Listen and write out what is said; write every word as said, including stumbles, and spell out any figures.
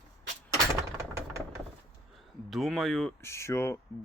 Думаю, що.